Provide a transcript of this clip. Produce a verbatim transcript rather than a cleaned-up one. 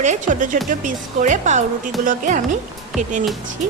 ছোট ছোট পিস করে পাউরুটিগুলোকে আমি কেটে নিচ্ছি।